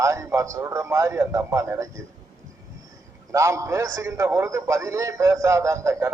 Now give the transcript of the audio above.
மாரிமா சொல்ற மாதிரி அந்த அம்மா நினைக்குது. நாம் பேசுகின்ற பொழுது பதிலே பேசாத அந்த.